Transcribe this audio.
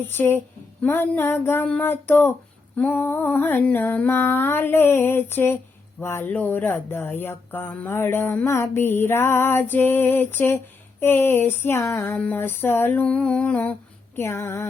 છે, મન ગમતો મોહન માલે છે. વાલો હૃદય કમળમાં બિરાજે છે, એ શ્યામ સલુણો ક્યાં?